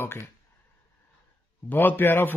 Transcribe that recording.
है, बहुत प्यारा।